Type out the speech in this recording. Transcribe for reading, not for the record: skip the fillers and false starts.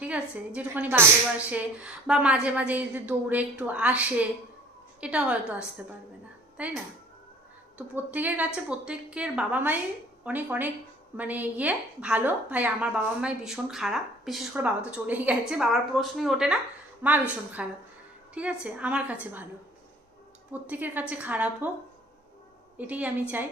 ঠিক আছে, যেটুকুনি ভালোবাসে বা মাঝে মাঝে যদি দৌড়ে একটু আসে, এটা হয়তো আসতে পারবে না, তাই না? তো প্রত্যেকের কাছে প্রত্যেকের বাবা মাই অনেক অনেক মানে ইয়ে ভালো। ভাই আমার বাবা মাই ভীষণ খারাপ, বিশেষ করে বাবা তো চলেই গেছে, বাবার প্রশ্নই ওঠে না, মা ভীষণ খারাপ, ঠিক আছে? আমার কাছে ভালো, প্রত্যেকের কাছে খারাপ হোক, এটাই আমি চাই।